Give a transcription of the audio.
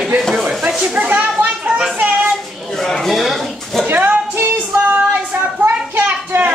But you forgot one person. Joe Teeslaw is our port captain.